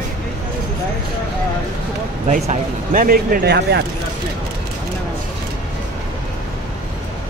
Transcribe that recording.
भाई साइड में मैम, एक मिनट यहाँ पे।